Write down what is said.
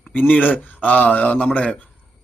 പിന്നീട് നമ്മുടെ